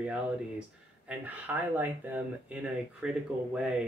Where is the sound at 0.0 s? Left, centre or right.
Centre.